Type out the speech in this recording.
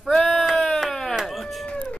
Fred!